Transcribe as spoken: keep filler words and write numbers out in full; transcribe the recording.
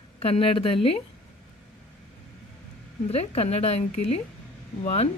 ಕನ್ನಡದಲ್ಲಿ ಅಂದರೆ ಕನ್ನಡ ಅಂಕಿಲಿ ಒನ್.